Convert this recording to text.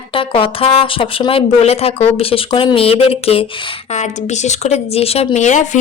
একটা কথা সবসময় বলে থাকো, বিশেষ করে মেয়েদেরকে, আর বিশেষ করে যেসব মেয়েরা।